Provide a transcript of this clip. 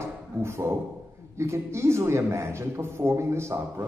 buffo, you can easily imagine performing this opera.